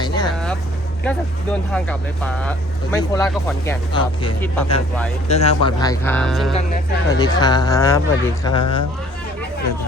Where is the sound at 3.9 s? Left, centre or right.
Centre.